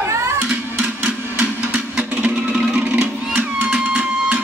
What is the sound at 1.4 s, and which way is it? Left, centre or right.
Music, right.